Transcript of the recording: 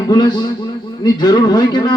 એમ્બ્યુલન્સની જરૂર હોય કે ના?